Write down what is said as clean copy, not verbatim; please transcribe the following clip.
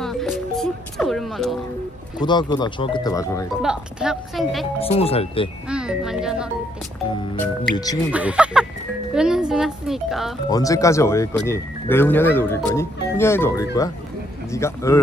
진짜 오랜만에 와. 고등학교나 중학교 때 마지막이다. 막 대학생 때? 20살 때. 응, 완전 어릴 때. 근데 지금도 몇 년 지났으니까. 언제까지 어릴 거니? 내후년에도 어릴 거니? 후년에도 어릴 거야? 네가?